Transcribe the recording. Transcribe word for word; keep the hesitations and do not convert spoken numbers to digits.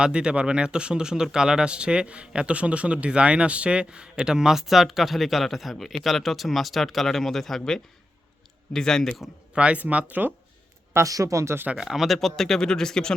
বাদ দিতে পারবেন। এত সুন্দর সুন্দর কালার আসছে, এত সুন্দর সুন্দর ডিজাইন আসছে। এটা মাস্টার্ড কাঠালি কালারটা থাকবে। এই কালারটা হচ্ছে মাস্টার্ড কালারের মধ্যে থাকবে। ডিজাইন দেখুন, প্রাইস মাত্র পাঁচশো পঞ্চাশ টাকা। আমাদের প্রত্যেকটা ভিডিও ডিসক্রিপশন।